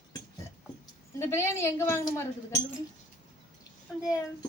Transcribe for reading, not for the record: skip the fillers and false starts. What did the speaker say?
இந்த பிரியாணி எங்க வாங்கின மாதிரி இருக்குது கண்டுபிடி. அந்த.